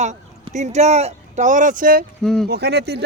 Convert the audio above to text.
তিনটা টাওয়ার আছে, ওখানে তিনটা।